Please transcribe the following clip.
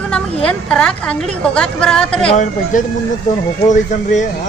ನಮ್ಗೆ ಏನ್ ತರಾಕ ಅಂಗಡಿಗೆ ಹೋಗಾಕ ಬರತ್ರಿ. ನಾವೇನು ಪಂಚಾಯತ್ ಮುಂದೆ ನಿಂತು ಹೋಗ್ಕೊಳ್ಳೋದೈತನ್ರಿ.